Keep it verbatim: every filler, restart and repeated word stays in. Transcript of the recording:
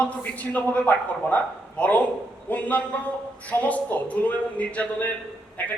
বিচ্ছিন্নভাবে পাঠ করব না, বরং অন্যান্য সমস্ত জুলুম এবং নির্যাতনের একটা।